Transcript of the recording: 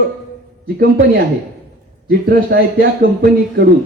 जी company आहे, जी trust आहे, त्या कंपनीकडून.